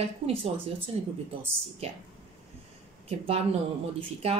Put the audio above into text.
Alcune sono situazioni proprio tossiche che vanno modificate.